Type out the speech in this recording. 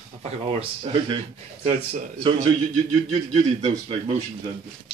5 hours. Okay. So it's So you did those like motions and.